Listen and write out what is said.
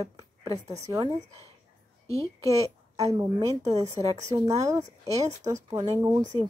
Prestaciones y que al momento de ser accionados, estos ponen un sinfín.